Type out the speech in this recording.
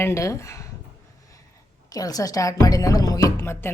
ಕೆಲಸ ಸ್ಟಾರ್ಟ್ ಮಾಡಿದ್ನಂದ್ರೆ ಮುಗೀತು ಮತ್ತೆ.